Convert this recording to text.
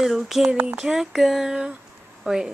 Little kitty cat girl. Wait.